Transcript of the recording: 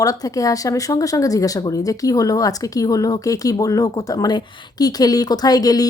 পড়ার থেকে আসে, আমি সঙ্গে সঙ্গে জিজ্ঞাসা করি যে কী হলো আজকে, কী হলো, কে কী বললো, কোথা মানে কী খেলি, কোথায় গেলি।